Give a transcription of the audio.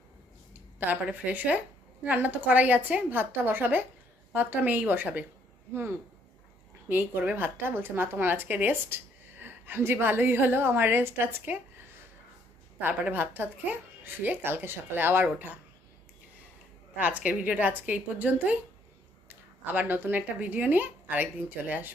তারপরে ফ্রেশ হয়ে রান্না তো করাই আছে, ভাতটা বসাবে, ভাতটা মেয়েই বসাবে, মেয়েই করবে ভাতটা। বলছে মা তোমার আজকে রেস্ট। আমি যে ভালোই হলো আমার রেস্ট আজকে। তারপরে ভাত টাত খেয়ে শুয়ে কালকে সকালে আবার ওঠা। তা আজকের ভিডিওটা আজকে এই পর্যন্তই। আবার নতুন একটা ভিডিও নিয়ে আরেকদিন চলে আসবো।